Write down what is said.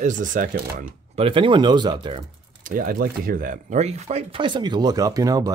Is the second one. But if anyone knows out there, yeah, I'd like to hear that. All right, probably something you could look up, you know, but.